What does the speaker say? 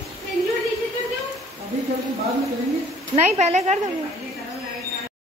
अभी चल बाद में करेंगे। नहीं, पहले कर दो।